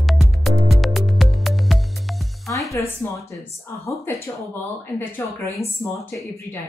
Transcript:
Hi Grow Smarters, I hope that you are well and that you are growing smarter every day.